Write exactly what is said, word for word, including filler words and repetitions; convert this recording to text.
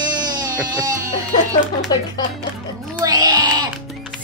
Oh my god.